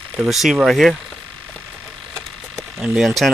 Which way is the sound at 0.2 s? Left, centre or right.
Centre.